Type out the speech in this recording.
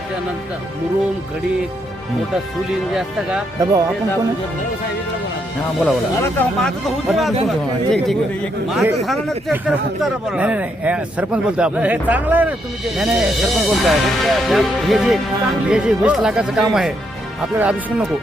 त्यानंतर मुरुम, खडी, मोठा सुलिंग जे असतं का ते दबाव, आपण कोण? दाबून घेतलं. साहेब, इकडं बोला. हा, बोला बोला. मला तर माझं तर होऊ दे ना. ठीक ठीक आहे. माझं झालं ना ते त्याला उत्तर बोला. नाही नाही नाही, सरपंच बोलतोय आपण. हे चांगलं आहे ना तुम्ही नाही नाही, सरपंच बोलताय. हे जे 20 लाखाचं काम आहे, आपल्याला ऑब्जेक्शन नको.